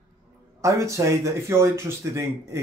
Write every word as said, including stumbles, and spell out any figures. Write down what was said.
I would say that if you're interested in, in